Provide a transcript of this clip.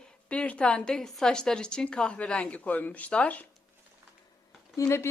Bir tane de saçlar için kahverengi koymuşlar. Yine bir